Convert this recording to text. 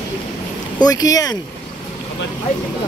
Uy, Kian!